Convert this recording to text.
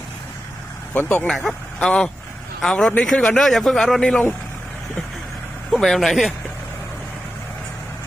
ฝนตกหนักครับ เอารถนี้ขึ้นก่อนเด้ออย่าเพิ่งเอารถนี้ลง ผู้แบบไหนเนี่ย